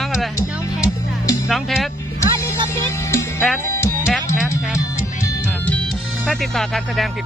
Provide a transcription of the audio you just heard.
องอะไร น้องเพชรจ้ะ น้องเพชร อ๋อนี่ก็เพชร แพทแพทแพทแพท อ่ะถ้าติดต่อการแสดงติด